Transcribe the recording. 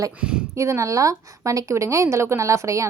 இது நல்லா வணக்கி விடுங்க. இந்தளவுக்கு நல்லா ஃப்ரை.